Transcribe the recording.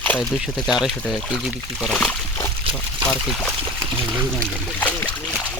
প্রায় 200 থেকে 250 টাকা কেজি বিক্রি করা হয় পার কেজি।